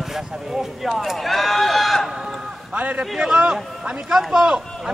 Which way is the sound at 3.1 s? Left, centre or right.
Centre.